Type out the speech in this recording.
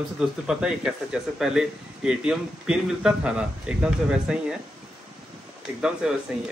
दोस्तों पता है कैसा, जैसे पहले ATM pin मिलता था ना, एकदम से वैसा ही है, एकदम से वैसा ही है।